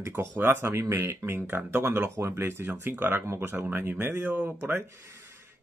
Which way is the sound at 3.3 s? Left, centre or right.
Right.